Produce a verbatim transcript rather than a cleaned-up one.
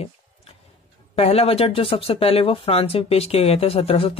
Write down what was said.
पहला बजट जो सबसे पहले वो फ्रांस में पेश किया गया था सत्रह सौ।